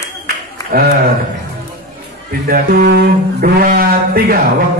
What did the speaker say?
Pindah 1, 2, 3. Waktu.